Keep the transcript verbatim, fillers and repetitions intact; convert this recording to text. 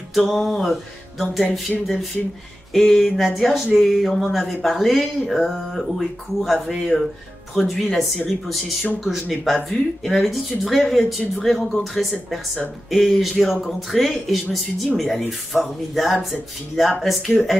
Le temps, euh, dans tel film, tel film. Et Nadia, je l'ai, on m'en avait parlé, euh, Haut et Court avait euh, produit la série Possession que je n'ai pas vue, et m'avait dit tu devrais, tu devrais rencontrer cette personne. Et je l'ai rencontrée et je me suis dit mais elle est formidable cette fille-là, parce que elle